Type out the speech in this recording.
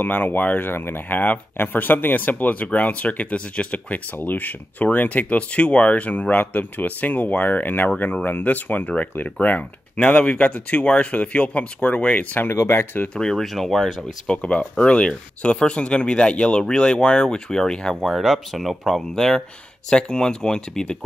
Amount of wires that I'm going to have. And for something as simple as a ground circuit, this is just a quick solution. So we're going to take those two wires and route them to a single wire, and now we're going to run this one directly to ground. Now that we've got the two wires for the fuel pump squared away, it's time to go back to the three original wires that we spoke about earlier. So the first one's going to be that yellow relay wire, which we already have wired up, so no problem there. Second one's going to be the